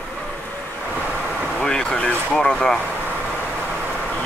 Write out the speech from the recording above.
Выехали из города.